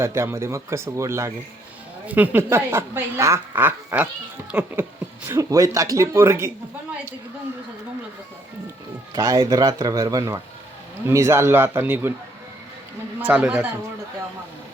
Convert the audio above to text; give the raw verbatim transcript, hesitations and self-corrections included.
त्यामध्ये मग कसं गोड लागेल? बाई, बाईला. वैतागली पोरगी. बनवायचं की दोन दिवसाचं बोंबलत बसला. काय रात्रभर बनवा, मी चाललो आता निघून. म्हणजे मला चालू द्या. म्हातारं ओरडत तेव्हा मागं.